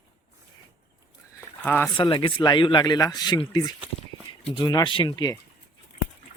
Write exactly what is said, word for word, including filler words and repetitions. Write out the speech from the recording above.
हा असा लगेच लाईव्ह लागलेला शिंगटी, जुना शिंगटी आहे.